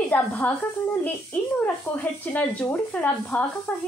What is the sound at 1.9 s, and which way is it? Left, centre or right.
Speech, left.